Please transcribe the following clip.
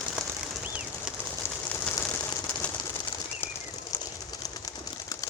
(no speech)